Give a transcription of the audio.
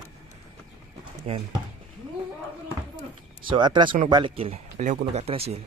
Yan. So atras ko nagbalik, Kil. Palihog ko nag-atras, Kil.